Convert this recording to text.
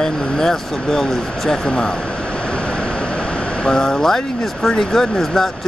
In the nest, they'll be able to check them out. But our lighting is pretty good and there's not too